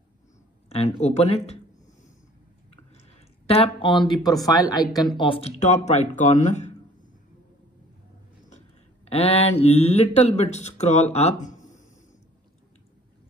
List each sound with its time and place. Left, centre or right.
0.7 s speech: left
2.9 s speech: left
8.5 s mantra: left
10.1 s speech: left